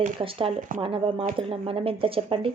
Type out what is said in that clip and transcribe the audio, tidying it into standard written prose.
కష్టాలు మానవ మాతృల మనమెంత చెప్పండి.